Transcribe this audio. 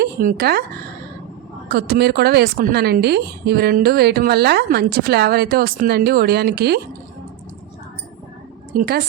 ఇంకా కొత్తిమీర కూడా వేసుకుంటున్నానండి. ఇవి రెండు వేయటం వల్ల మంచి ఫ్లేవర్ అయితే వస్తుందండి వడియానికి. ఇంకా.